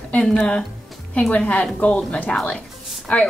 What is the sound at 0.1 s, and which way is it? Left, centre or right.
A woman's voice, left.